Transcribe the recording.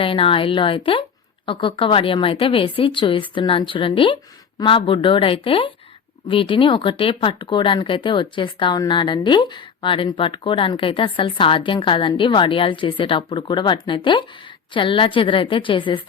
అయిన ఆయిల్లో అయితే ఒక్కొక్క వడియం అయితే వేసి చూపిస్తున్నాను చూడండి. మా బుడ్డోడైతే వీటిని ఒకటే పట్టుకోవడానికైతే వచ్చేస్తా ఉన్నాడండి. వాటిని పట్టుకోవడానికైతే అసలు సాధ్యం కాదండి. వడియాలు చేసేటప్పుడు కూడా వాటిని అయితే చల్లా చెదరైతే చేసేస్తా.